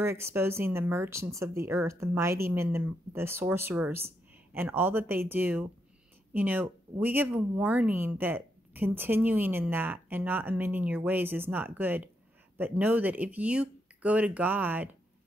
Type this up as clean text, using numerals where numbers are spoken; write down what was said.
Exposing the merchants of the earth, the mighty men, the sorcerers, and all that they do. You know, we give a warning that continuing in that and not amending your ways is not good. But know that if you go to God